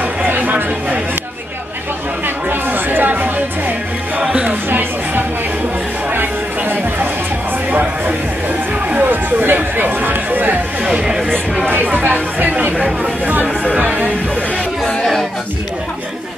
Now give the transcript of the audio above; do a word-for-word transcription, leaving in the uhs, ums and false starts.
Literally Times Square. It's about two minute walk from Times Square.